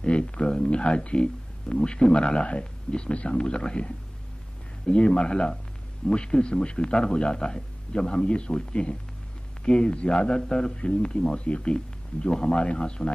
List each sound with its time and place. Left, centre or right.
0.0 s speech: left